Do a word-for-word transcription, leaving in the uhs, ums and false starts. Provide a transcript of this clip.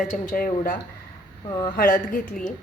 चमचा एवढा हळद घेतली.